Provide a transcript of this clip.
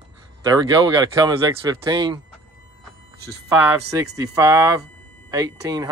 There we go. We got a Cummins X15. It's just 565, 1800.